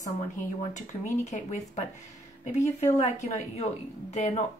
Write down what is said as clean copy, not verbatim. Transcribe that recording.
Someone here you want to communicate with, but maybe you feel like, you know, they're not